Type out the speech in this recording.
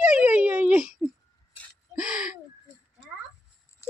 అయ్యో అయ్యో.